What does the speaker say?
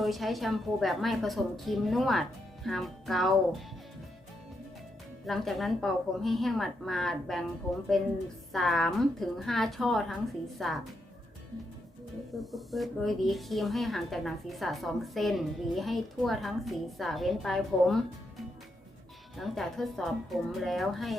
ยใช้แชมพูแบบไม่ผสมครีมนวด ห้ามเกา หลังจากนั้นเป่าผมให้แห้งหมาดๆ แบ่งผมเป็น 3 ถึง 5 ช่อทั้งศีรษะ ปึ๊บปึ๊บปึ๊บโดยหวีครีมให้ห่างจากหนังศีรษะ2เซนหวีให้ทั่วทั้งศีรษะเว้นปลายผม หลังจากทดสอบผมแล้วให้